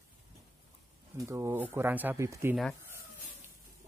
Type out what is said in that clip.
Untuk ukuran sapi betina.